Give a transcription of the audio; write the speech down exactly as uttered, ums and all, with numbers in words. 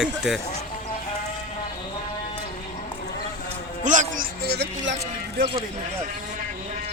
দেখতে। কুলাকুলি কুলাকুলি ভিডিও করি।